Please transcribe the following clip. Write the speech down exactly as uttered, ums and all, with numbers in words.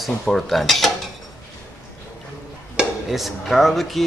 Importante. Esse caldo aqui.